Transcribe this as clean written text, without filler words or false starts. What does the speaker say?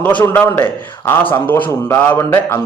സന്തോഷം ഉണ്ടാവണ്ടേ? ആ സന്തോഷം ഉണ്ടാവേണ്ട.